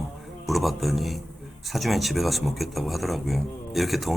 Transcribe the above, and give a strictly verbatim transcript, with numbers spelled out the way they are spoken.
물어봤더니 사주면 집에 가서 먹겠다고 하더라고요. 이렇게 더운